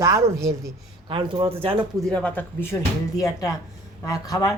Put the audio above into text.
দারুণ হেলদি, কারণ তোমরা তো জানো পুদিনা পাতা ভীষণ হেলদি একটা খাবার।